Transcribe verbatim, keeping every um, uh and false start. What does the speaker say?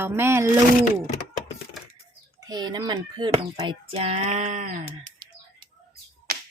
แม่ลูก เทน้ำมันพืชลงไปจ้า